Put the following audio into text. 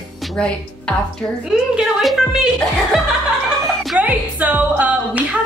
Right after. Get away from me! Great, so we have